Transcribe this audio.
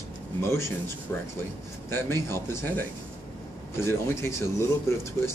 motions correctly, that may help his headache, because it only takes a little bit of twist.